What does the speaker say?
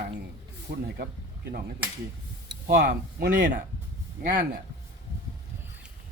างคุณให้กับพี่น้องในพื้นที่เพราะว่ามื้อนี้น่ะ งานเนี่ย